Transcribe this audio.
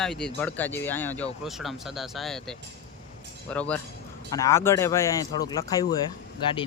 આવી દીધી ભડકા જેવી. અહીંયા જો કૃષ્ણમ સદા સહાય તે, બરોબર. અને આગળ એ ભાઈ અહીંયા થોડુંક લખાયું છે ગાડી.